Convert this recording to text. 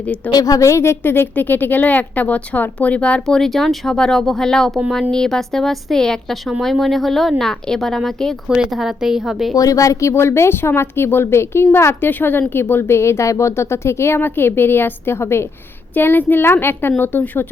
দিত। এভাবেই দেখতে দেখতে কেটে গেল একটা বছর। পরিবার পরিজন সবার অবহেলা অপমান নিয়ে বাঁচতে বাঁচতে একটা সময় মনে হলো, না, এবার আমাকে ঘুরে দাঁড়াতেই হবে। পরিবার কি বলবে, সমাজ কি বলবে, কিংবা আত্মীয় স্বজন কি বলবে, এই দায়বদ্ধতা থেকে আমাকে বেরিয়ে আসতে হবে। চ্যালেঞ্জ নিলাম একটা নতুন সূচনা।